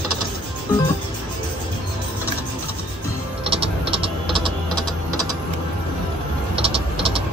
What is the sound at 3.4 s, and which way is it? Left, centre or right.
Typing, centre.